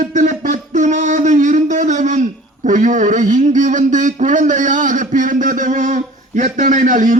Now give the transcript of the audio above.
10 மாதம் இருந்ததும் பொய்யூர் இங்கு வந்து குழந்தையாக பிறந்ததும் எத்தனை நாள்.